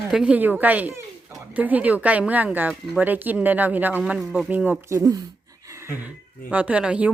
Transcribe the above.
ถึงที่อยู่ใกล้เมืองก็บ่ได้กินได้เนาะพี่น้องมันบ่มีงบกิน เราเธอเราหิว